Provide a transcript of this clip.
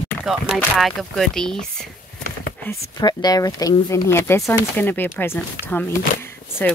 Got my bag of goodies. There are things in here. This one's going to be a present for Tommy. So.